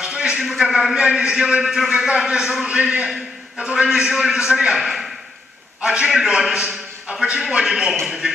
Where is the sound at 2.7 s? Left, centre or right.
Right.